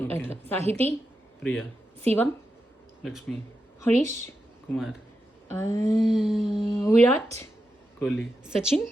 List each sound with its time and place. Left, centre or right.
0.0 s a woman's voice: centre
0.6 s a woman's voice: right
1.4 s a woman's voice: centre
3.0 s a man's voice: centre
3.8 s a woman's voice: centre
4.7 s a sound: centre
5.5 s a woman's voice: centre
6.0 s a sound: centre
6.7 s a woman's voice: centre
7.9 s speech: centre
8.4 s a sound: centre